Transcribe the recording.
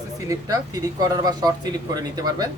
স্লিপটা three quarter বা short slip করে নিতে পারবেন।